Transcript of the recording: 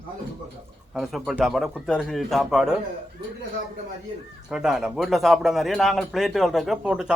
நல்ல சூப்பர் சாப்பாடு, குத்தரிசி சாப்பாடு. வீட்டில் சாப்பிட்ட மாதிரியே இருக்கு. கேட்டாங்க, வீட்டில் சாப்பிட மாதிரியே நாங்கள் பிளேட்டுகள் இருக்க போட்டு.